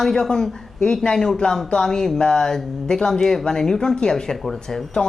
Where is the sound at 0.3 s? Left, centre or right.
Centre.